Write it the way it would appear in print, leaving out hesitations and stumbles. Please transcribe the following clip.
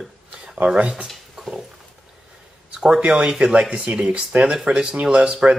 Alright, cool. Scorpio, if you'd like to see the extended for this new love spread,